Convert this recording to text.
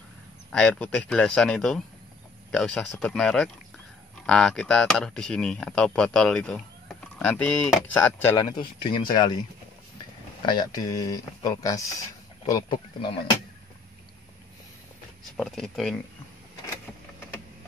Air putih gelasan itu, nggak usah sebut merek. Nah, kita taruh di sini atau botol itu. Nanti saat jalan itu dingin sekali, kayak di kulkas, coolbox itu namanya. Seperti itu ini.